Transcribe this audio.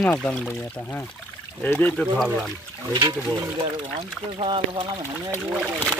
মাছ ধরেন ভাই এটা? হ্যাঁ, এইটাই তো ধরলাম, এইটাই তো বড়।